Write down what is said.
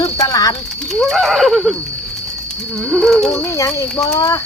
ลืมตลาด กูมีหยังอีกบ่